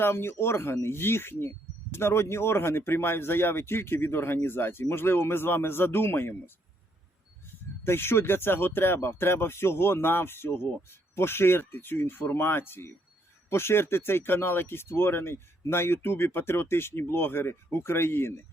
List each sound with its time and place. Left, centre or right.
0.0 s speech: left
7.9 s speech: left